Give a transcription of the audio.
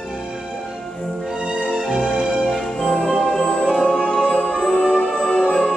(no speech)